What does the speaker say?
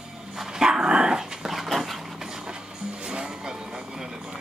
なんかでなくなれば。